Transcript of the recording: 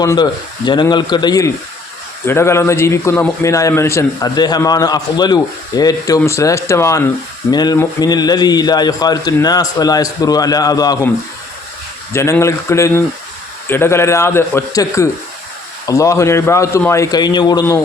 കൊണ്ട് ജനങ്ങൾക്കിടയിൽ ഇടകലർന്ന് ജീവിക്കുന്ന മുഅ്മിനായ മനുഷ്യൻ അദ്ദേഹമാണ് അഫ്ളലു, ഏറ്റവും ശ്രേഷ്ഠവാൻ. മിനൽ മുഅ്മിനില്ലദീ ലാ യുഖാലിത്തുൻ നാസ് വലാ യസ്ബിറു അലാ അദാഹും. ജനങ്ങൾക്കിടയിൽ ഇടകലരാതെ ഒറ്റക്ക് അള്ളാഹുവിന്റെ ഇബാദത്തുമായി കഴിഞ്ഞുകൂടുന്നു.